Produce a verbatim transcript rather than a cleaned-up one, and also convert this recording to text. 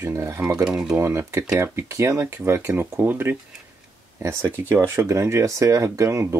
Né? Arma grandona, porque tem a pequena que vai aqui no coldre, essa aqui que eu acho grande, e essa é a grandona.